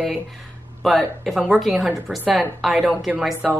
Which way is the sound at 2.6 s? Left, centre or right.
Centre.